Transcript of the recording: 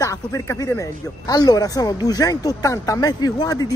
Dato per capire meglio. Allora, sono 280 metri quadri di